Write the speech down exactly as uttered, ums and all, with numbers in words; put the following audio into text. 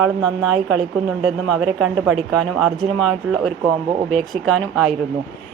നന്നായി കളിക്കുന്നുണ്ടെന്നും അവരെ കണ്ട് പഠിക്കാനും അർജുനുമായിട്ടുള്ള ഒരു കോംബോ ഉപേക്ഷിക്കാനും ആയിരുന്നു.